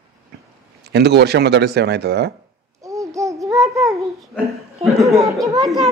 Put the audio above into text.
ఎందుకు వర్షంలో తడిస్తే ఏమైనా అవుతుందా? చచ్చిపోతుంది.